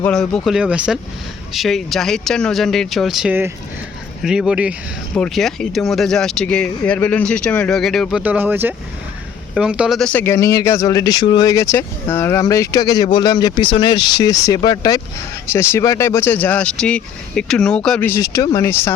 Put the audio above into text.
বলা হয় উপকূলীয় ভেসেল। সেই জাহিদ 4 নৌযানটির চলছে রিবডি প্রক্রিয়া। ইতিমধ্যে জাহাজটিকে এয়ার বেলুন সিস্টেমের রকেটের উপর তোলা হয়েছে এবং তলদেশে গ্যানিংয়ের কাজ অলরেডি শুরু হয়ে গেছে। আর আমরা একটু আগে যে বললাম যে পিছনের সেপার টাইপ, সে সেপার টাইপ হচ্ছে জাহাজটি একটু নৌকা বিশিষ্ট, মানে।